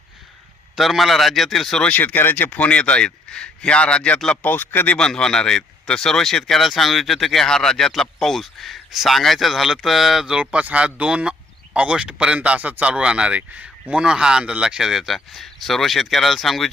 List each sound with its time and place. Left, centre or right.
0.8 s speech: centre
2.2 s speech: left
2.6 s a man's voice: left
4.4 s speech: left
4.9 s speech: left
6.7 s speech: centre
7.4 s speech: left; by 8.8 s centre
8.9 s a man's voice: centre
9.1 s speech: centre
10.4 s speech: right
14.0 s speech: right
14.8 s speech: centre
15.0 s speech: centre